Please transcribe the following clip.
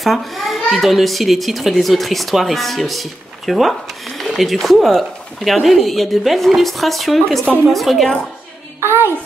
Fin, il donne aussi les titres des autres histoires ici aussi. Tu vois? Et du coup, regardez, il y a de belles illustrations. Qu'est-ce que t'en penses? Regarde. Ah,